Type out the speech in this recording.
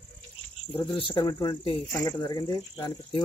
దురదృష్టకరమైనటువంటి సంఘటన జరిగింది. దానికి తీవ్ర